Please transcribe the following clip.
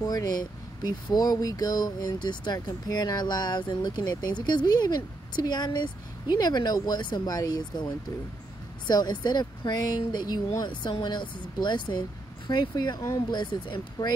Important before we go and just start comparing our lives and looking at things, because we even, to be honest, you never know what somebody is going through. So instead of praying that you want someone else's blessing, pray for your own blessings and pray.